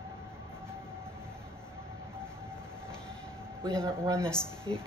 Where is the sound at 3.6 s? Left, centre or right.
Centre.